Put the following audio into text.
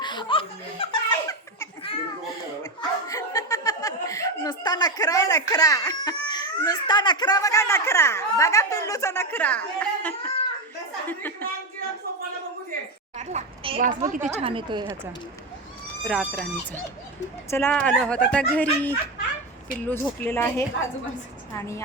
नुसता नखरा आहे नखरा, नुसता नखरा. बघा नखरा, बघा पिल्लूचा नखरा. वास बघ किती छान येतोय ह्याचा, रातराणीचा. चला, आलो आहोत आता घरी. पिल्लू झोपलेला आहे आणि.